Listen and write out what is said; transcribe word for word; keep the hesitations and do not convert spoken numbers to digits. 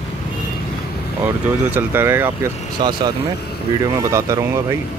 और जो जो चलता रहेगा आपके साथ साथ में वीडियो में बताता रहूँगा भाई।